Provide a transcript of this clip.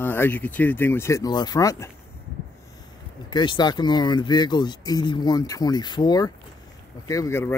As you can see, the thing was hitting the left front. Okay, stock number on the vehicle is 8124. Okay, we got a